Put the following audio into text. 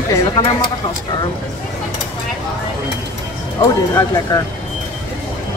Oké, we gaan naar Madagaskar. Oh, dit ruikt lekker.